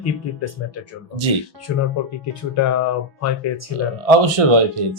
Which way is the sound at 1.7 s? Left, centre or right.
Left.